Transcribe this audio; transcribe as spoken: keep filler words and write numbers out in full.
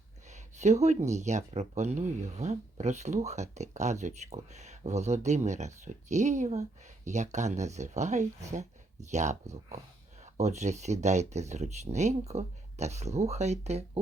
Сьогодні я пропоную вам прослухати казочку Володимира Сутєєва, яка називається «Яблуко». Отже, сідайте зручненько та слухайте.